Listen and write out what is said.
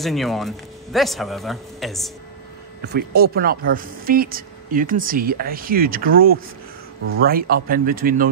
A new one. This, however, is. If we open up her feet, you can see a huge growth right up in between those.